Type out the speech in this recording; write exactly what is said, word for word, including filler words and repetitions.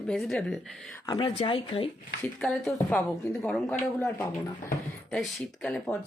Vegetable আমরা যাই খাই, শীতকালে তো পাবো, কিন্তু গরমকালে ওগুলো আর পাবো না। তাই শীতকালে।